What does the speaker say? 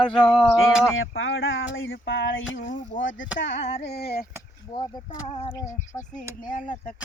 એ મેં પાવડા લઈને પાળ્યું બોધતા રે, બોધતા રે, પછી મહેનત.